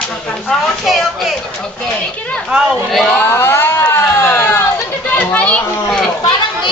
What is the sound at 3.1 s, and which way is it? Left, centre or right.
Speech, left.